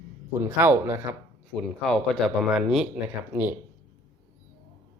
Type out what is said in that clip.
ฝุ่นเข้านะครับ ฝุ่นเข้าก็จะประมาณนี้นะครับนี่